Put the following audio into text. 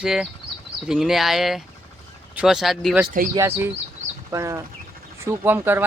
છે. રીંગને આયે 6-7 દિવસ થઈ ગયા છે, પણ શું કામ કરવા?